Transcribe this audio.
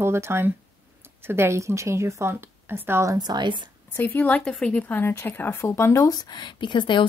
All the time. So there you can change your font, style and size. So if you like the Freebie Planner, check out our full bundles because they